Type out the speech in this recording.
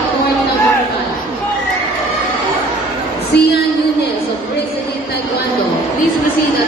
Court number 5. Sian Nunez of Grace Elite Taekwondo, please proceed at